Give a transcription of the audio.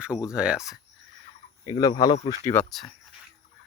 সবুজ হয়ে আছে, এগুলো ভালো পুষ্টি পাচ্ছে।